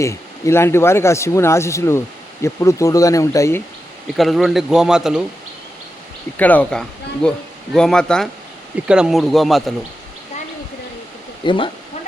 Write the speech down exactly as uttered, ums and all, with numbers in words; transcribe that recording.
ఇలాంటి వారికి ఆ శివుని ఆశీస్సులు ఎప్పుడూ తోడుగానే ఉంటాయి. ఇక్కడ చూడండి గోమాతలు, ఇక్కడ ఒక గో గోమాత, ఇక్కడ మూడు గోమాతలు. ఏమా?